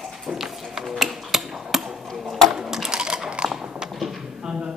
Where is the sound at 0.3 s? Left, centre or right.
Centre.